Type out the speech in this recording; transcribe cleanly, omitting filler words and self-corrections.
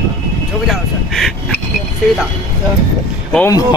झुक जाओ सर, सीधा।